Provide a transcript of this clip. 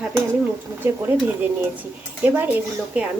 আমি মুচমুচে করে ভেজে নিয়েছি। এবার এগুলোকে আমি